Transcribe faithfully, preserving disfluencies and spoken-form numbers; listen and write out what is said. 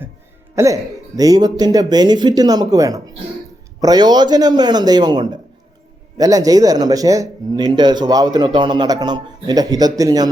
അല്ലേ? ദൈവത്തിന്റെ ബെനിഫിറ്റ് നമുക്ക് വേണം, പ്രയോജനം വേണം. ദൈവം കൊണ്ട് എല്ലാം ചെയ്തു തരണം. പക്ഷേ നിന്റെ സ്വഭാവത്തിനൊത്തവണ്ണം നടക്കണം, നിന്റെ ഹിതത്തിൽ ഞാൻ.